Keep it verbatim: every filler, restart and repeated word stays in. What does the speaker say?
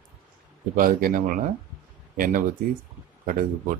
இப்போ அதுக்கு என்ன பண்ணலாம், எண்ணெய் ஊற்றி கடுகு போட்டு.